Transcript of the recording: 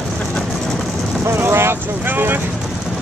Turn around so helmet.